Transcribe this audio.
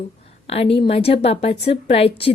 आणि माझ्या पापाचं प्रायश्चित.